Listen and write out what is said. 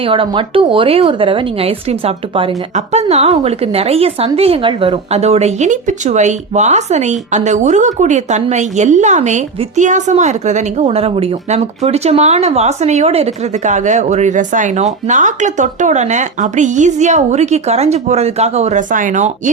மட்டும் ஒரே ஒரு தடவை நீங்க ஐஸ்கிரீம் சாப்பிட்டு பாருங்க. அப்பந்தான் உங்களுக்கு நிறைய சந்தேகங்கள் வரும். அதோட இனிப்பு சுவை, வாசனை, அந்த உருகக்கூடிய தன்மை எல்லாமே வித்தியாசமா இருக்கிறத நீங்க உணர முடியும். நமக்கு பிடிச்சமான வாசனையோட இருக்கிறதுக்காக ஒரு ரசாயனம், நாக்குல தொட்ட உடனே அப்படி ஈஸியா உருகி கரைஞ்சு போறதுக்காக ஒரு ரசாயனம்.